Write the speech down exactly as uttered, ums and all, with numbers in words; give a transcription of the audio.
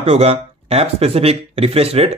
पे होगा app specific refresh rate.